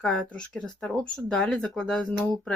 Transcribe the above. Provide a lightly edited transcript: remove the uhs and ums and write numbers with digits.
Трошки розторопшу, далі закладаю знову.